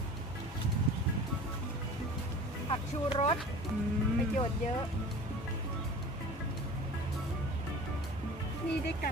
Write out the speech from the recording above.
ผักชูรส ประโยชน์เยอะ นี่ได้ก